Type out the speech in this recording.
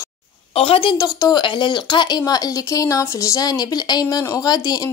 وغادي نضغطوا على القائمة اللي كاينه في الجانب الأيمن وغادي.